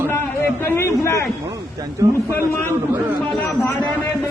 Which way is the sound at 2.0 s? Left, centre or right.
Right.